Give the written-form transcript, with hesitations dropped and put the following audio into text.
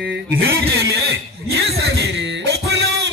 Ntubyemere. Yesu ati uko nabo.